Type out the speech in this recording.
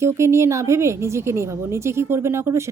কেউকে নিয়ে না ভেবে নিজেকে নিয়ে ভাবো, নিজে কী করবে না করবে।